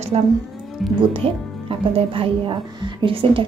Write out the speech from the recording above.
আসলাম বুথে। আপনাদের ভাইয়া রিসেন্ট।